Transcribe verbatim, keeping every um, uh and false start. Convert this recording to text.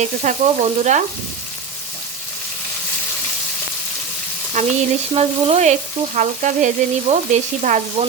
দেখতে থাকো বন্ধুরা, আমি ইলিশ মাছগুলো একটু হালকা ভেজে নিব, বেশি ভাজবো।